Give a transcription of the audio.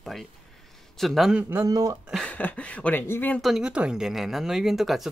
ぱり。ちょっとなんの俺、イベントに疎いんでね、何のイベントかちょっ